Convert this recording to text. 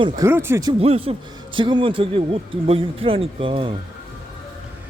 그렇지. 지금 뭐였어? 지금은 저기 옷 뭐 이거 필요하니까.